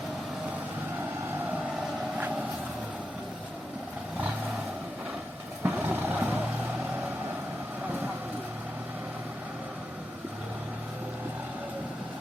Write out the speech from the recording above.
(no speech)